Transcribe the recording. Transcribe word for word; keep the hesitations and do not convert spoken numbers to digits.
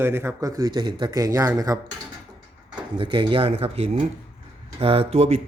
เลยนะครับ ก็คือจะเห็นตะแกรงย่างนะครับ เห็นตะแกรงย่างนะครับ เห็น ตัวบิด